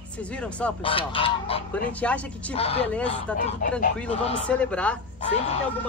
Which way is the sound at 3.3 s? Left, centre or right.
Centre.